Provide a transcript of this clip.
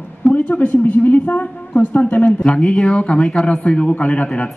Un hecho que se invisibiliza constantemente. Langileok 11 arrazoi dugu kalera ateratzeko.